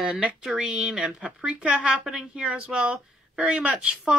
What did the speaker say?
Nectarine and paprika happening here as well. Very much fall.